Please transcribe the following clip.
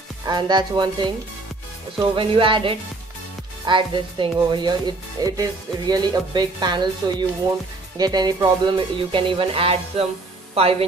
And that's one thing. So when you add this thing over here, it is really a big panel, so you won't get any problem. You can even add some 5